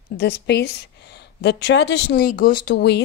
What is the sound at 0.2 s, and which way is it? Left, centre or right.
Speech, left.